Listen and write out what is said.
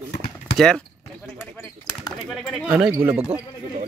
Chair? Ano, bula bago?